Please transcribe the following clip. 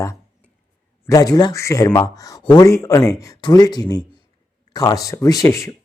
રાજુલા શહેરમાં હોળી અને ધૂળેટીની ખાસ વિશેષ.